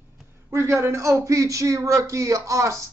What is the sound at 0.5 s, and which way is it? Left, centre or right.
A man's voice, right.